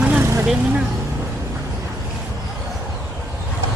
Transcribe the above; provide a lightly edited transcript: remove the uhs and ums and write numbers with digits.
Mo na, lagay mo na.